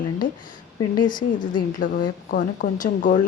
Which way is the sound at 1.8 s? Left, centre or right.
Left.